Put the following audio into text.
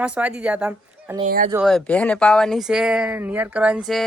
5 વાગી ગયા હતા અને આ જો હવે ભેહને પાવાની છે, નિયર કરવાની છે.